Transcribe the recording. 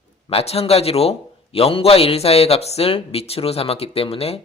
마찬가지로 0과 1 사이의 값을 밑으로 삼았기 때문에.